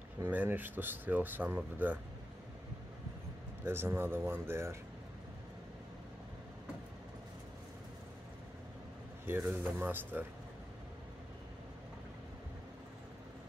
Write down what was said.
He managed to steal some of the... There's another one there. Here is the master.